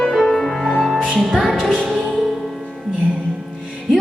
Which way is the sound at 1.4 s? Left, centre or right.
Centre.